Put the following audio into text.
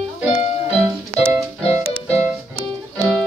(no speech)